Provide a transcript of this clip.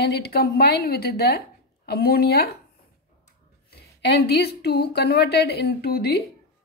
And it combined with the ammonia, and these two converted into the